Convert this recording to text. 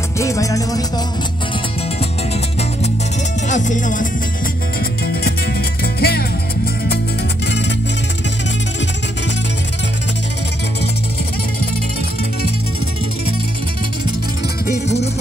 Y bailale bonito. Así nomás. Y puro.